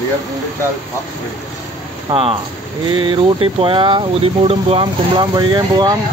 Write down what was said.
ആ ഈ റൂട്ടിൽ പോയാൽ ഉദിമൂടും പോവാം, കുമ്പളാം വഴികയും പോവാം.